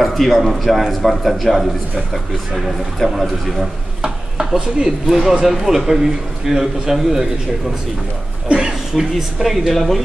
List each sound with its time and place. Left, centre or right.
0.0 s a man's voice: centre
4.6 s speech: centre
5.0 s a man's voice: centre
8.5 s a sound: centre
9.4 s a man's voice: centre